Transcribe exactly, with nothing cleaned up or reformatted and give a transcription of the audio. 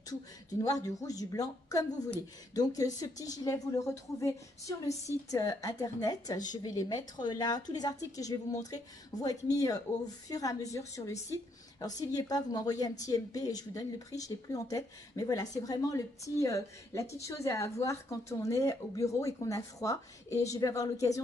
Tout, du noir, du rouge, du blanc, comme vous voulez. Donc euh, ce petit gilet, vous le retrouvez sur le site euh, internet. Je vais les mettre là. Tous les articles que je vais vous montrer vont être mis euh, au fur et à mesure sur le site. Alors s'il n'y est pas, vous m'envoyez un petit M P et je vous donne le prix, je ne l'ai plus en tête. Mais voilà, c'est vraiment le petit, euh, la petite chose à avoir quand on est au bureau et qu'on a froid. Et je vais avoir l'occasion